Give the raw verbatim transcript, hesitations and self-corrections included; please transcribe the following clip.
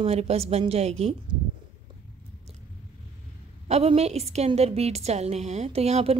हमारे पास बन जाएगी। अब हमें इसके अंदर बीड्स डालने हैं, तो यहाँ पर।